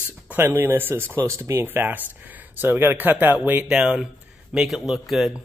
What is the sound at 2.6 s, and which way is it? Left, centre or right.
A man's voice, right.